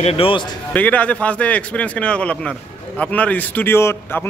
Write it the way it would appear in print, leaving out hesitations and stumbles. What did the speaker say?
দোস্ত এইকেইটা, আজি first day experience কেনেকুৱা গ'ল আপোনাৰ ষ্টুডিঅ'ত?